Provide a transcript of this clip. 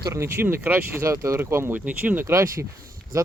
Нічим не кращий за, рекламують, нічим не кращий за.